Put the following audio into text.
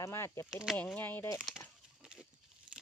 ามารถจะเป็นแหนงใหญ่ได้